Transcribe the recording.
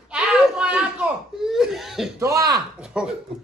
Ah, toa yako. Toa.